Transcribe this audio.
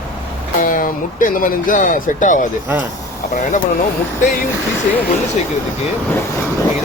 முட்டை இந்த மாதிரி இருந்தா செட் ஆகாது. அப்புறம் என்ன பண்ணணும், முட்டையும் சீஸையும் ஒன்று சேர்க்கிறதுக்கு.